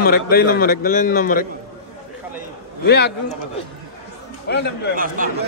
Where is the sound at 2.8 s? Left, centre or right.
Left.